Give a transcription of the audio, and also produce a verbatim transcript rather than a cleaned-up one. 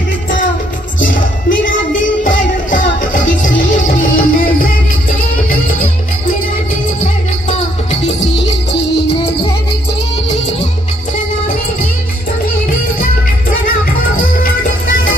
मेरा दिल तड़पा किसी की नजर के लिए, मेरा दिल तड़पा किसी की नजर के लिए। सलामे इश्क मेरी जान जरा कबूल कर।